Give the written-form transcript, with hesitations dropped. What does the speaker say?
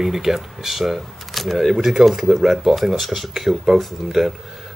Again. It's yeah, it did go a little bit red, but I think that's because I killed both of them down.